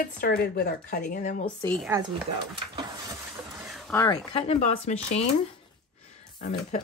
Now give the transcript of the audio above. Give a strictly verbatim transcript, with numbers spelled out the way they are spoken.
Get started with our cutting and then we'll see as we go. All right, cut and emboss machine. I'm gonna put